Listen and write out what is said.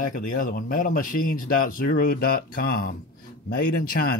Back of the other one, metalmachines.zuru.com, made in China.